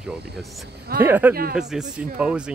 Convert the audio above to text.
Because it's imposing.